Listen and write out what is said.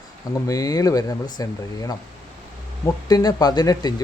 അങ്ങ് മേൾ വരെ നമ്മൾ സെൻറ്റർ ചെയ്യണം. മുട്ടിന് 18 ഇഞ്ച്.